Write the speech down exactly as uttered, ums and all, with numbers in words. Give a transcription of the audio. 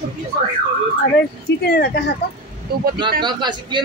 A ver, ¿sí tiene la caja acá? Tu botita. Una caja, sí tiene.